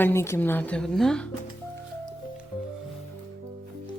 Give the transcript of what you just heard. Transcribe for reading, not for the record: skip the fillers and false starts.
Спальні кімнати одна.